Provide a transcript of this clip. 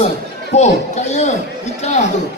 Pô, Caian, Ricardo.